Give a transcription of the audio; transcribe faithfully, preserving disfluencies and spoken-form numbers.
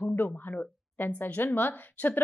धोंडो महानोर. त्यांचा जन्म छत्रपती.